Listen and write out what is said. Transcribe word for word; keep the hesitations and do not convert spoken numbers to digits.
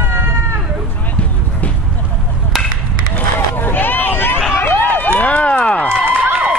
Yeah.